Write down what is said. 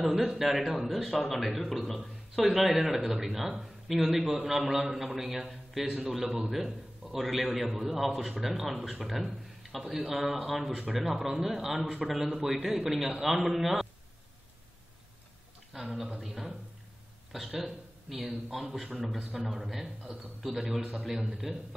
அது வந்து டேரெக்டாக வந்து ஸ்டார் கான்டாக்டர் கொடுக்குறோம். ஸோ இதனால் என்ன நடக்குது அப்படின்னா, நீங்கள் வந்து இப்போ நார்மலாக என்ன பண்ணுவீங்க, ஃபேஸ் வந்து உள்ளே போகுது, ஒரு ரிலே வழியாக போகுது, off push button, on push button, அப்போ on push button, அப்புறம் வந்து ஆன் புஷ் பட்டன்லேருந்து போயிட்டு இப்போ நீங்கள் ஆன் பண்ணால் நல்லா பார்த்தீங்கன்னா ஃபஸ்ட்டு நீங்கள் ஆன் புஷ் பட்டனை ப்ரெஸ் பண்ண உடனே அதுக்கு 230 வோல்ட் சப்ளை வந்துட்டு.